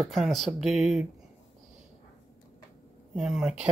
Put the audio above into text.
Kind of subdued. And my